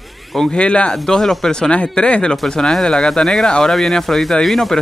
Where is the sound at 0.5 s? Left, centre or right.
Left.